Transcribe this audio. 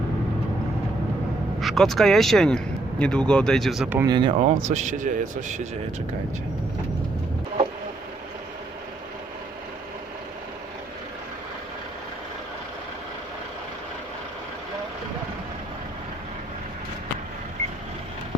Szkocka jesień niedługo odejdzie w zapomnienie. O, coś się dzieje, coś się dzieje, czekajcie.